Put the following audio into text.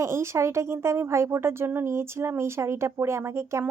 এই শাড়িটা কিন্তু আমি ভাইফোঁটার জন্য নিয়েছিলাম। এই শাড়িটা পরে আমাকে কেমন